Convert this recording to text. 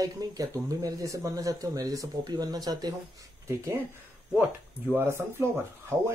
Like me? क्या तुम भी मेरे जैसे बनना चाहते हो, मेरे जैसे पॉपी बनना चाहते हो? ठीक है। What, you are a sunflower, how?